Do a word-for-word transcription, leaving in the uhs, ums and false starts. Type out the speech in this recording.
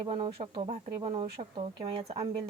बनवू शकतो, भाकरी बनवू शकतो किंवा याचं आंबील.